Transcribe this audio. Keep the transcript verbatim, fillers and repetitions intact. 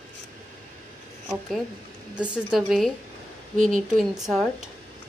Okay, this is the way we need to insert.